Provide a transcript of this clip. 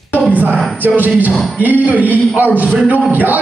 比赛将是一场1对120分钟压。